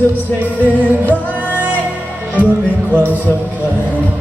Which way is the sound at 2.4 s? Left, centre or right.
Right.